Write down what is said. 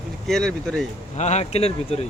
কেলের ভিতরেই? হ্যাঁ হ্যাঁ, কেলের ভিতরেই।